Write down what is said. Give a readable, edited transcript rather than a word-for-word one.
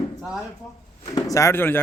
ചായ കുടിച്ചോളൂ. ചായ.